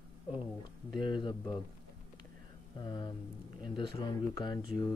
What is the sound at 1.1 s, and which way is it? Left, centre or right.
Speech, centre.